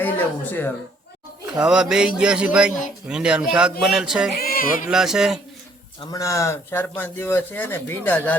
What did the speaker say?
ખાઈ લેવું છે હવે. ખાવા બેસી ગયા છે ભાઈ. ભીંડાનું શાક બનેલ છે, રોટલા છે. હમણાં 4-5 દિવસ છે ને ભીંડા.